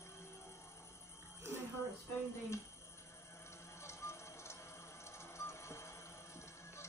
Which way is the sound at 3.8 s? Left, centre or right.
Left.